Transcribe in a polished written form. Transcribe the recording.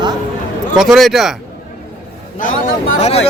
কত রে এটা?